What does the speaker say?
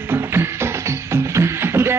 (no speech)